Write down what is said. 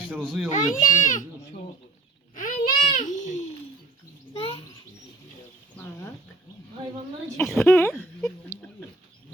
İşte uzun yol yakışıyor, biliyor musun? Bak. Hayvanlara.